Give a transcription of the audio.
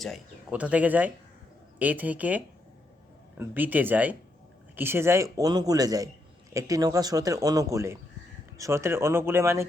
যায়। কোথা থেকে যায়? এ থেকে বিতে যায়। কিসে যায়? অনুকূলে যায়। একটি নৌকা স্রোতের অনুকূলে। স্রোতের অনুকূলে মানে?